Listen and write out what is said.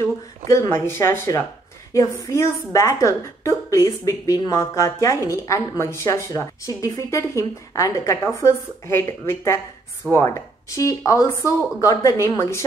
To kill Mahishasura. A fierce battle took place between Ma Katyayani and Mahishasura. She defeated him and cut off his head with a sword. She also got the name